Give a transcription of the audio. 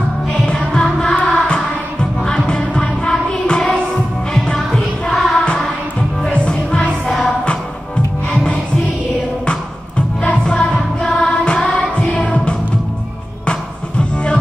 Made up my mind. I'm gonna find happiness and I'll be kind. First to myself and then to you. That's what I'm gonna do.